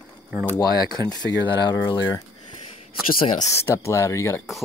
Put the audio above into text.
I don't know why I couldn't figure that out earlier. It's just like a step ladder. You gotta